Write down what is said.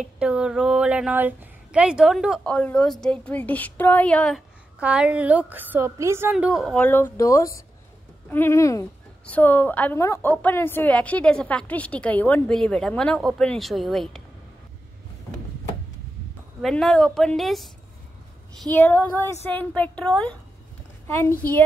Petrol and all. Guys, don't do all those, it will destroy your car look. So please don't do all of those. So I'm gonna open and show you. Actually, there's a factory sticker, you won't believe it. I'm gonna open and show you. Wait. When I open this, here also is saying petrol, and here.